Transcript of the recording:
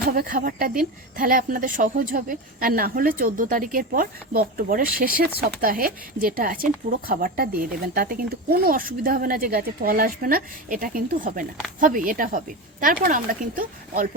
ভাবে খাবারটা দিন, তাহলে আপনাদের সহজ হবে। আর না হলে 14 তারিখের পর বা অক্টোবরের শেষের সপ্তাহে যেটা আছেন পুরো খাবারটা দিয়ে দেবেন, তাতে কিন্তু কোনো অসুবিধা হবে না যে গাছে ফল আসবে না, এটা কিন্তু হবে না, হবে, এটা হবে। তারপর আমরা কিন্তু অল্প।